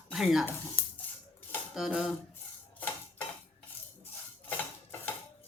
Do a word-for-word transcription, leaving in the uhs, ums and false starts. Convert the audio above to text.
घालणार आहोत. तर.